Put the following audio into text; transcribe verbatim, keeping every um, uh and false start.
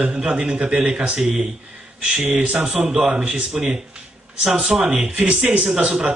Într-una din încăperile casei ei. Și Samson doarme și spune: Samsoane, filistenii sunt asupra.